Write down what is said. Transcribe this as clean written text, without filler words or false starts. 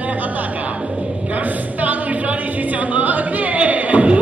Атака! Каштаны, жарящиеся на огне!